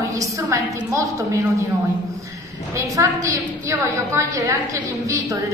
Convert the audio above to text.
Gli strumenti molto meno di noi. E infatti io voglio cogliere anche l'invito.